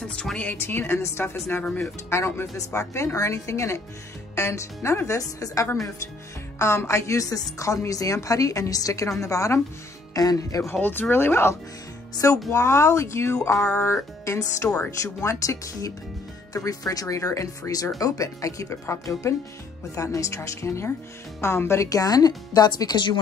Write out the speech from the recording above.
Since 2018, and this stuff has never moved. I don't move this black bin or anything in it, and none of this has ever moved. I use this called Museum Putty, and you stick it on the bottom and it holds really well. So while you are in storage, you want to keep the refrigerator and freezer open. I keep it propped open with that nice trash can here. But again, that's because you want